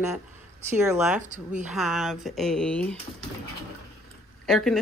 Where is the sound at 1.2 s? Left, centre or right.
Centre.